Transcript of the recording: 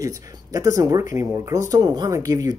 That doesn't work anymore. Girls don't want to give you